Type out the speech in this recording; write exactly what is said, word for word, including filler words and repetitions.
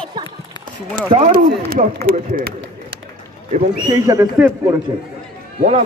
দারুণ শট করেছে এবং সেই সাথে সেভ করেছে। বলা।